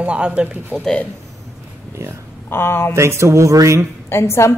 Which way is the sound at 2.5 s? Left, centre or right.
Left.